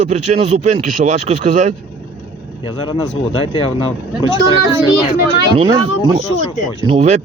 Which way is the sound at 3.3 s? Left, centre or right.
Left.